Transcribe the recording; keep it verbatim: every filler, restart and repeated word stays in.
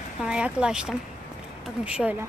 Sana yaklaştım. Bakın şöyle.